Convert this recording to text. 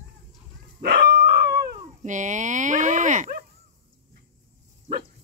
แน่